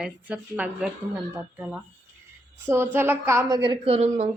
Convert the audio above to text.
सतनागत म्हणतात त्याला. सो चला, काम वगैरे करून मग.